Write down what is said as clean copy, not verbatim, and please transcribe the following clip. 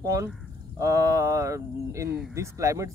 On in this climate.